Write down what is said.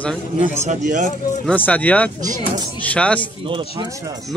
901 901 60.